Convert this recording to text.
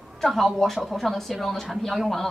正好我手头上的卸妆的产品要用完了。